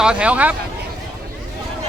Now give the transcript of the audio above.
ต่อแถวครับ